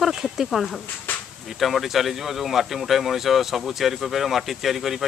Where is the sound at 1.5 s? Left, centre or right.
Centre.